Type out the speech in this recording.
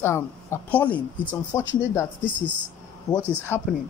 Appalling. It's unfortunate that this is what is happening.